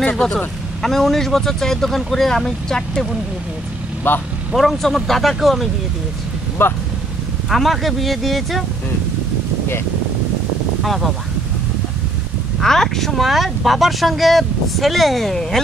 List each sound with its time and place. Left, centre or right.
0.1 s speech: centre
4.1 s speech: left
4.6 s speech: centre
6.6 s speech: left
7.4 s speech: centre
10.8 s speech: centre
12.5 s speech: centre